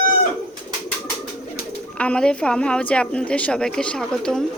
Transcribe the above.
আমাদের ফার্ম হাউসে আপনাদের সবাইকে স্বাগতম।